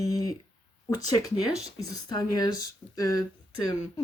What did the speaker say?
I uciekniesz i zostaniesz tym.